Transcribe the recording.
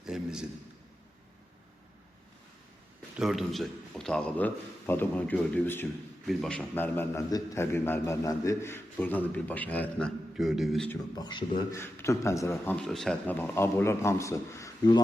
Evimizin dördüncü otağıdır. Padokunu gördüyünüz kimi birbaşa mərmərləndir, təbii mərmərləndir. Buradan da birbaşa həyətinə gördüyünüz kimi baxışıdır. Bütün pəncərələr hamısı öz həyətinə baxır. Aboylar hamısı yuyulan.